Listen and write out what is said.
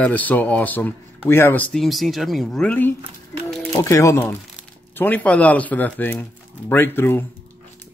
That is so awesome. We have a Steam Siege. I mean, really? Okay, hold on. $25 for that thing. Breakthrough.